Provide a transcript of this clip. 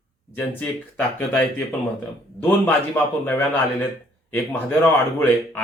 ज्यांची एक ताकद आहे ते पण महत्व. दोन माजी महापौर नव्यानं आलेले आहेत, एक महादेवराव आडगुळे.